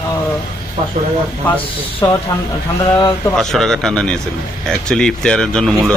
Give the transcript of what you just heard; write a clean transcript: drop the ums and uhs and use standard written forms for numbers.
500 টাকা। 500 ঠান্ডা তো। 500 টাকা ঠান্ডা নিয়েছেন। অ্যাকচুয়ালি ইফতারের জন্য মূলত।